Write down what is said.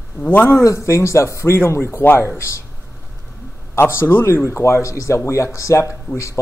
One of the things that freedom requires, absolutely requires, is that we accept